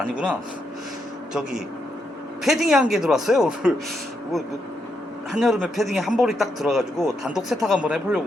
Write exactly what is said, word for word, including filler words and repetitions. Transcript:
아니구나. 저기 패딩이 한 개 들어왔어요. 오늘 뭐, 뭐, 한여름에 패딩이 한 벌이 딱 들어가지고 단독 세탁 한번 해보려고.